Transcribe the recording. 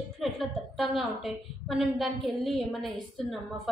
చెట్లు ఎట్లా దట్టంగా ఉంటాయి, మనం దానికి వెళ్ళి ఏమైనా ఇస్తున్నామా?